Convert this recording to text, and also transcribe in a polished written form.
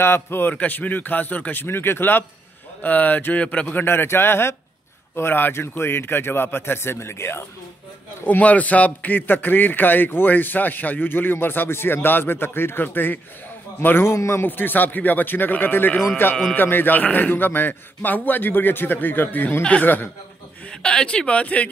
और कश्मीरी, खासतौर कश्मीरियों के खिलाफ जो ये प्रोपेगेंडा रचाया है और आज उनको ईंट का जवाब पत्थर से मिल गया। उमर साहब की तकरीर का एक वो हिस्सा, यूजुअली उमर साहब इसी अंदाज में तकरीर करते हैं। मरहूम मुफ्ती साहब की भी आप अच्छी नकल करते हैं, लेकिन उनका मैं इजाज़त नहीं दूंगा। मैं महबूबा जी बड़ी अच्छी तकरीर करती हूँ, उनके जरा अच्छी बात है।